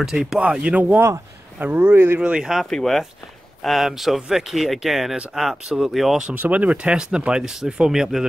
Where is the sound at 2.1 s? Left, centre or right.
Centre.